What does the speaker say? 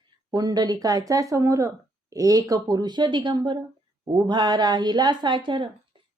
पुंडलिकाच्या समोर एक पुरुष दिगंबर उभा राहिला साचार.